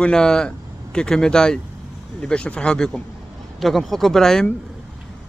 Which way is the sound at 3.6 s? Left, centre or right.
Centre.